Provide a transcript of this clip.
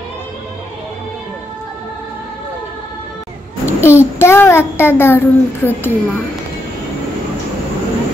এইটাও একটা দারুণ প্রতিমা।